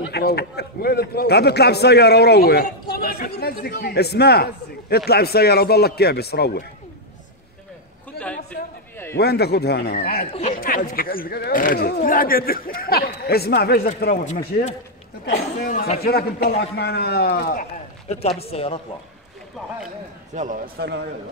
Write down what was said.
وين تروح؟ طيب اطلع بسيارة وروح. اسمع، اطلع بسيارة وضلك كابس روح. وين بدك تاخذها أنا؟ اجي. اسمع، فيش بدك تروح ماشي؟ طيب شو رأيك نطلعك معنا؟ اطلع بالسيارة، اطلع. يلا استنى يلا.